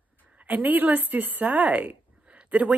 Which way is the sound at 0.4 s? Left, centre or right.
Right.